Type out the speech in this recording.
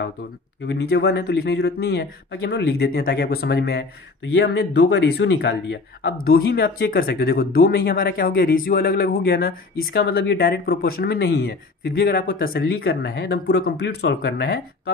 हो तो, क्योंकि नीचे 1 है तो लिखने की जरूरत नहीं है, बाकी हम लोग लिख देते हैं ताकि आपको समझ में आए। तो ये हमने 2 का रेशियो निकाल दिया। अब 2 ही में आप चेक कर सकते हो, देखो 2 में ही हमारा क्या हो गया, रेशियो अलग अलग हो गया ना, इसका मतलब ये डायरेक्ट प्रोपोर्शन में नहीं है। फिर भी अगर आपको तसल्ली करना है, एकदम पूरा कंप्लीट सॉल्व करना है, तो।